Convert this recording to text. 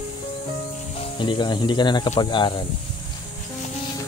Hindi ka na nakapag-aral.